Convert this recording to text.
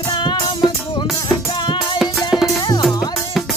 राम गुण गाइले। हरि।